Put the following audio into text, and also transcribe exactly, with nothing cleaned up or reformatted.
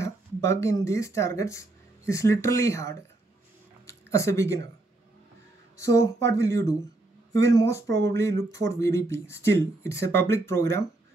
Bug in these targets is literally hard as a beginner. So what will you do? You will most probably look for V D P. Still, it's a public program.